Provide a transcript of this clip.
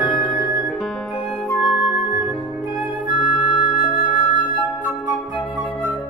(no speech)